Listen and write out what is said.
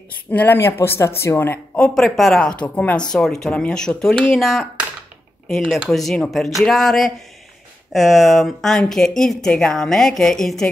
Nella mia postazione ho preparato come al solito la mia ciotolina, il cosino per girare, anche il tegame, che il